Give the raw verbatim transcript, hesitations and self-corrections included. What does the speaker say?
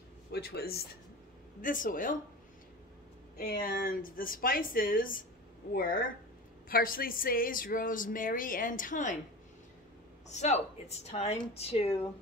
which was this oil. And the spices were parsley, sage, rosemary, and thyme. So it's time to